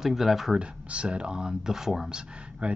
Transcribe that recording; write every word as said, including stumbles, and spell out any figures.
That I've heard said on the forums, right?